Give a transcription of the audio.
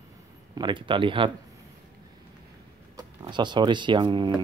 Mari kita lihat aksesoris yang